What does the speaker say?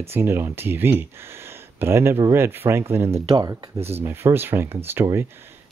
I'd seen it on TV, but I never read Franklin in the Dark. This is my first Franklin story.